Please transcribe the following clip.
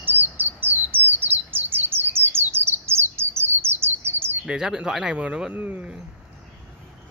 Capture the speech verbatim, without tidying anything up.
Để giáp điện thoại này mà nó vẫn.